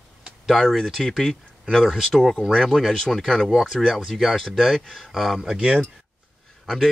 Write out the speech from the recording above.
Diary of the Teepee, another historical rambling. I just wanted to kind of walk through that with you guys today. Again, I'm Dave.